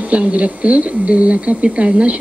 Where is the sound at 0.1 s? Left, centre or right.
Right.